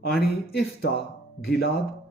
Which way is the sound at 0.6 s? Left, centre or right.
Left.